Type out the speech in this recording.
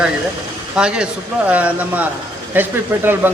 ಆಗಿದೆ. ಹಾಗೆ ನಮ್ಮ HP petrol bunk.